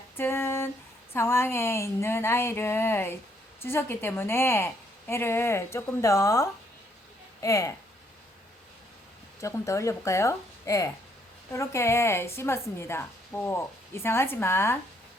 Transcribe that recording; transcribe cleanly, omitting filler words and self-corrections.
같은 상황에 있는 아이를 주셨기 때문에 애를 조금 더, 예, 조금 더 올려볼까요? 예, 이렇게 심었습니다. 뭐 이상하지만.